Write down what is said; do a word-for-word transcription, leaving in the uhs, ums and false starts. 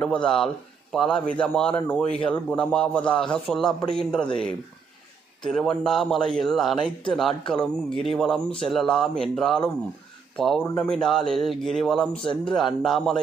வருவதால் பல விதமான நோய்கள் குணமாவதாக சொல்லப்படுகின்றது. திருவண்ணாமலையில் அனைத்து நாட்களும் கிரிவலம் செல்லலாம் என்றாலும் பௌர்ணமி நாளில் கிரிவலம் சென்று அண்ணாமலை.